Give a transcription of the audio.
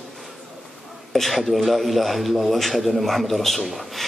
Ešhedu en la ilaha illallah wa ešhedu enne Muhammeda Rasulullah.